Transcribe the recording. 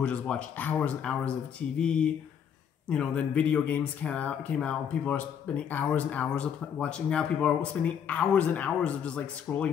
Who just watched hours and hours of TV. You know, then video games came out, and people are spending hours and hours of watching. Now people are spending hours and hours of just like scrolling.